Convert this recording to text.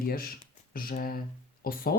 Wiesz, że osoba.